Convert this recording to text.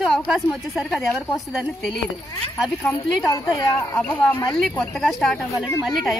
అవకాశం వచ్చేసరికి అది ఎవరికి వస్తుందని తెలియదు. అవి కంప్లీట్ అవుతాయా అవ్వవా, మళ్ళీ కొత్తగా స్టార్ట్ అవ్వాలంటే మళ్ళీ టైం.